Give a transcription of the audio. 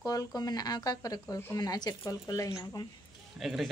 ᱠᱚᱞ ᱠᱚ ᱢᱮᱱᱟᱜᱼᱟ, ᱚᱠᱟ ᱠᱚᱨᱮ ᱠᱚᱞ ᱠᱚ ᱢᱮᱱᱟᱜᱼᱟ, ᱪᱮᱫ ᱠᱚᱞ ᱠᱚ ᱞᱟᱹᱭ ᱧᱚᱜ ᱟᱢ?